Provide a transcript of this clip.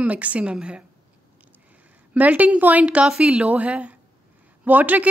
Maximum है। Melting point काफ़ी लो है। वाटर के।